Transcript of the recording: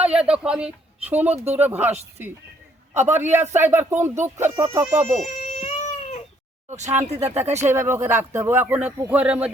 দেখো আমি সমুদ্রে ভাসছি। আবার ইয়া চাইবার কোন দুঃখের কথা কব? শান্তিতে থাকে সেইভাবে ওকে রাখতে হবে। এখন পুকুরের মধ্যে।